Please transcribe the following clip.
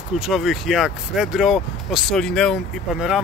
Kluczowych jak Fredro, Ossolineum i Panorama.